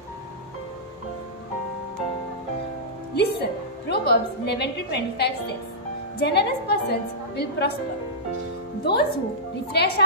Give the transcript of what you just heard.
Listen, Proverbs 11-25 says, generous persons will prosper. Those who refresh